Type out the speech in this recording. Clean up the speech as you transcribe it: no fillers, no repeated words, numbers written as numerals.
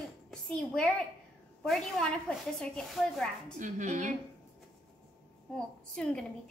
See where do you want to put the Circuit Playground in your, well, soon gonna be.